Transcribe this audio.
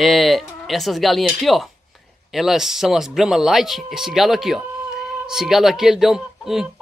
Essas galinhas aqui, ó, elas são as Brahma Light. Esse galo aqui, ó. Esse galo aqui, ele deu um